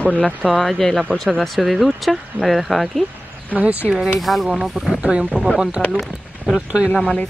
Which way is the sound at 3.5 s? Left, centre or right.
Right.